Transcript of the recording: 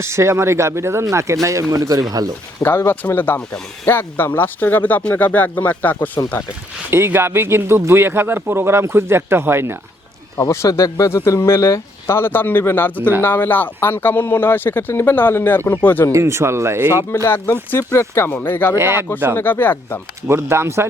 সে আমার এই গাবিটা যেন না কেনাই আমি মনে করি ভালো। গাভী বাচ্চা মিলে দাম কেমন? একদম লাস্টের গাভী তো আপনার গাভী একদম একটা আকর্ষণ থাকে। এই গাবি কিন্তু 2-1 হাজার প্রোগ্রাম খুঁজতে একটা হয় না। অবশ্যই দেখবে, যদি মেলে তাহলে তার নিবে না, আর যদি না মেলে আনকমন মনে হয় সেক্ষেত্রে নিবে, না হলে নেওয়ার কোনো প্রয়োজন নেই। ইনশাল্লাহ। এই সব মিলে একদম চিপ রেট কেমন এই গাভীটা? আকর্ষণীয় গাভী একদম। গরুর দাম চাই।